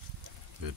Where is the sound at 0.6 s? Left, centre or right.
Right.